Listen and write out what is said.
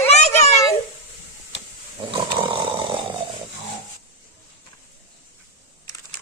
Rajan.